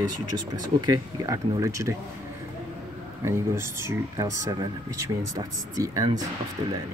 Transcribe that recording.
You just press OK, you acknowledge it, and it goes to L7, which means that's the end of the learning.